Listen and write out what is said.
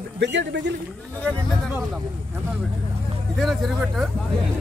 ఇదేనా చెరుగట్టు?